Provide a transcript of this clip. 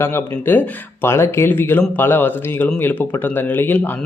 அப்படின்ட்டு பல கேள்விகளும் பல வசதிகளும் எழுப்பப்பட்டிருந்த நிலையில்.